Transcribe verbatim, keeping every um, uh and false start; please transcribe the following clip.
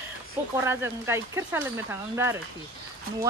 पकराजों गाइखेर साहा लोंनो थांहांदों आरोखि न'आ।